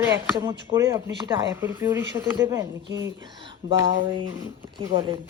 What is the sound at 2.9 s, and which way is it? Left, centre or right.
Speech, right.